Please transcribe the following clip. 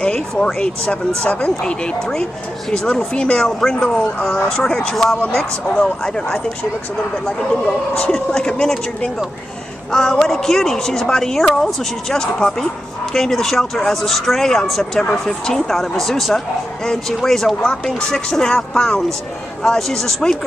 A4877883. She's a little female brindle short-haired Chihuahua mix, although I think she looks a little bit like a dingo, like a miniature dingo. What a cutie. She's about a year old, so she's just a puppy. Came to the shelter as a stray on September 15th out of Azusa, and she weighs a whopping 6.5 pounds. She's a sweet girl.